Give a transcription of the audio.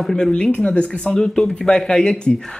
O primeiro link na descrição do YouTube que vai cair aqui.